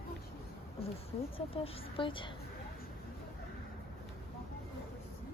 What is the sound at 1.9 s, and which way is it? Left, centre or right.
Speech, centre.